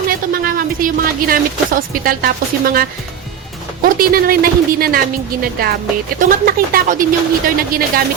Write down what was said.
Na ito mga mami sa yung mga ginamit ko sa ospital, tapos yung mga kurtina na rin na hindi na namin ginagamit. Ito nga't nakita ko din yung heater na ginagamit.